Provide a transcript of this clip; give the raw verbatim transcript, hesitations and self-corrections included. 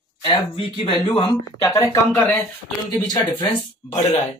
F we की value हम क्या करें, कम कर रहे हैं, तो इनके बीच का डिफरेंस बढ़ रहा है।